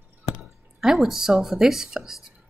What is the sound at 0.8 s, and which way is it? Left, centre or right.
A woman's voice, centre.